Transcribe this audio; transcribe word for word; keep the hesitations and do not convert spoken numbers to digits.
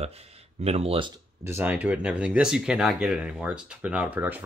Minimalist design to it and everything. This, you cannot get it anymore. It's been out of production for